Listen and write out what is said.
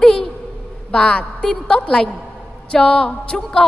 Đi và tin tốt lành cho chúng con.